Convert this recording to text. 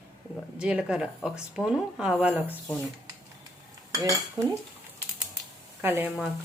జీలకర్ర ఒక స్పూను, ఆవాలు ఒక స్పూను వేసుకుని కలేమాకు.